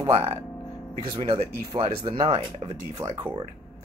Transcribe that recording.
Flat, because we know that E flat is the 9 of a D flat chord.